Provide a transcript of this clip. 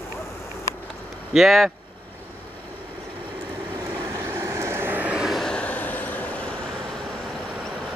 Yeah.